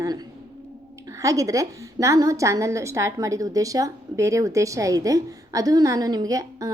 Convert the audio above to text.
ನಾನು. ಹಾಗಿದ್ರೆ ನಾನು ಚಾನಲ್ ಸ್ಟಾರ್ಟ್ ಮಾಡಿದ ಉದ್ದೇಶ ಬೇರೆ ಉದ್ದೇಶ ಇದೆ, ಅದು ನಾನು ನಿಮಗೆ.